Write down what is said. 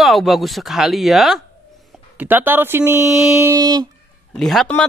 Wow, bagus sekali ya. Kita taruh sini. Lihat teman.